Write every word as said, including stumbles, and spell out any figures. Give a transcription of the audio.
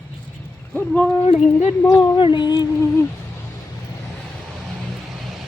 Good morning, good morning.